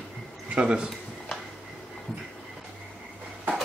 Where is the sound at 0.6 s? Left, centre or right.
Centre.